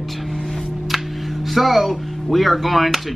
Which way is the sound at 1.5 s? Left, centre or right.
Centre.